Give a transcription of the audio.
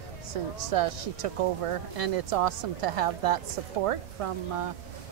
Since she took over, and it's awesome to have that support from